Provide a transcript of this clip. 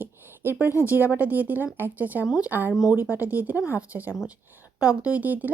এরপর এখানে জিরা বাটা দিয়ে দিলাম 1 চা চামচ, আর মৌরি বাটা দিয়ে দিলাম হাফ চা চামচ। টক দই দিয়ে দিলাম।